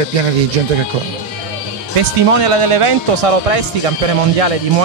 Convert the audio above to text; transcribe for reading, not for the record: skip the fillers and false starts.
È piena di gente che corre. Testimonial dell'evento Saro Presti, campione mondiale di Muay.